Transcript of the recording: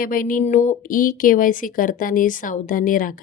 बहिणींनो, eKYC करताना सावधानी राखा.